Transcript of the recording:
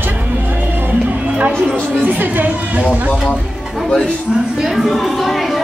Sister Day. Buradayız.